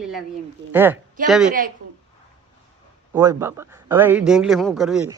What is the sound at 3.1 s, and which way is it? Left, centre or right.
A man's voice, centre.